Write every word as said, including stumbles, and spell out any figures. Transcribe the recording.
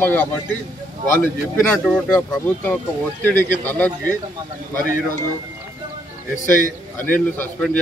కాబట్టి వాళ్ళు చెప్పినటువంటి ప్రభుత్వం యొక్క ఒత్తిడికి తలొగ్గి మరి ఈరోజు ఎస్ఐ అనిల్ సస్పెండ్.